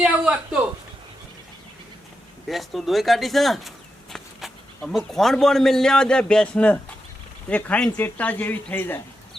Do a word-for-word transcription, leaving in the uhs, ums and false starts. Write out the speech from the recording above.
આવું આજ તો. ભેંસ તો દોઈ કાઢી છે. અમે ખોણ બોણ મેલ લેવા દે ભેંસને, એ ખાઈને ટેટા જેવી થઈ જાય.